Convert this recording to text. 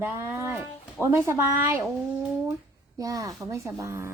ได้ โอ้ยไม่สบาย โอ้ยย่าเขาไม่สบาย